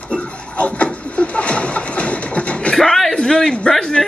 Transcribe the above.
Kai is really brushing.